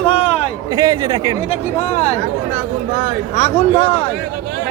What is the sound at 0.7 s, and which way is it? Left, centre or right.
Speech, centre.